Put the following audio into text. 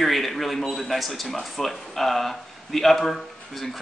It really molded nicely to my foot. The upper was incredible.